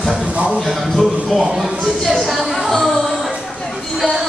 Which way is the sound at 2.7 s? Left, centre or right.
Centre.